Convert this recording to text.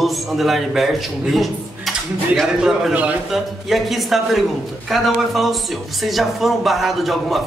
Underline Bert, um beijo. Obrigado pela pergunta. E aqui está a pergunta. Cada um vai falar o seu. Vocês já foram barrados de alguma